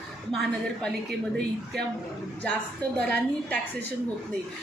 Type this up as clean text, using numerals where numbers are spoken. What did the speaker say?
महानगरपालिकेमध्ये इतक्या जास्त दरांनी टॅक्सेशन होत नाही.